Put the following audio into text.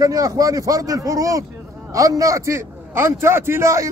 يا أخواني فرض الفروض أن تأتي لا.